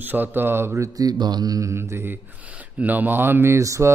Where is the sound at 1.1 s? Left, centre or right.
Right.